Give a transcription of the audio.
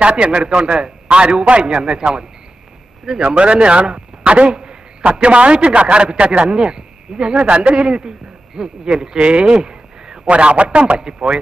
പിച്ചാത്തി അങ്ങെടുത്തോണ്ട് ആ രൂപ ഇങ്ങ് തന്നേച്ചാ മതി. ഇത് നമ്മൾ തന്നെയാണ്. അതെ, സത്യമായിട്ടും കാക്കാടെ പിച്ചാത്തി തന്നെയാണ്. ഇതെങ്ങനെ തന്റെ കയ്യിൽ കിട്ടി? എനിക്ക് ഒരബദ്ധം പറ്റിപ്പോയി.